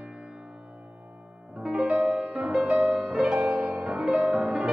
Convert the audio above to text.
(no speech)